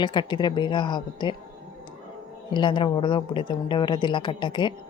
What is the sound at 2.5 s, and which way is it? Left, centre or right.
A woman's voice, centre.